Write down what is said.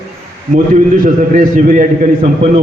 मोतीबिंदू शस्त्रक्रिया शिबिर या ठिकाणी संपन्न.